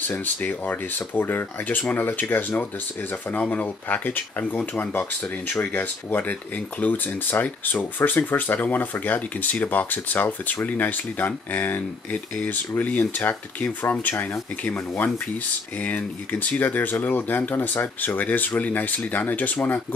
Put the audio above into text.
since they are the supporter. I just want to let you guys know this is a phenomenal package. I'm going to unbox today and show you guys what it includes inside. So first thing first, I don't want to forget, you can see the box itself. It's really nicely done and it is really intact. It came from China. It came in one piece and you can see that there's a little dent on the side, so it is really nicely done. I just want to go